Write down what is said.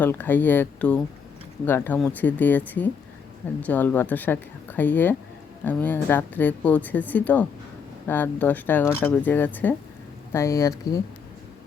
জল খাইয়ে একটু গাটা মুছে দিয়েছি, আর জল বাতাসা খাইয়ে আমি রাত্রে পৌঁছেছি তো রাত 10টা 11টা বেজে গেছে, তাই আর কি।